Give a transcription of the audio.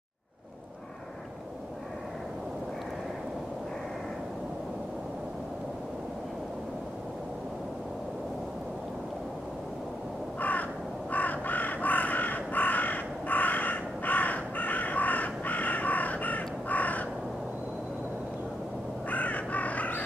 (no speech)